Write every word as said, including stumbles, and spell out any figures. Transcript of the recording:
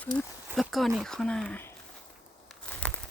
แล้วก็นี่ข้างหน้า